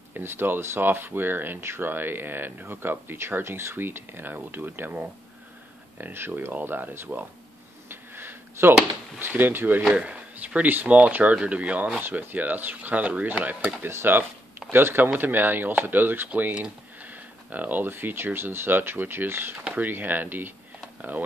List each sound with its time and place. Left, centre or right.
0.1 s speech: right
7.9 s a sound: right
9.2 s speech: right
13.8 s speech: right